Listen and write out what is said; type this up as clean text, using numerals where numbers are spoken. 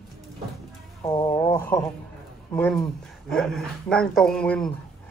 โอ้ มึน นั่งตรงมึน